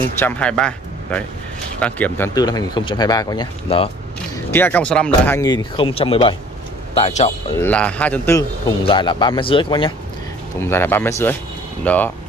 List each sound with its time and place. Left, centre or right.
0.2 s a man's voice: centre; by 3.9 s left
4.5 s a man's voice: centre; by 7.3 s left
7.5 s a man's voice: centre
10.6 s a man's voice: centre